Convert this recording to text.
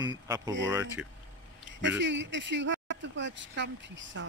Apple variety. If you heard the word Stumpy.